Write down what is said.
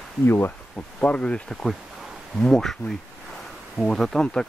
ила. Вот парк здесь такой мощный. Вот, а там так.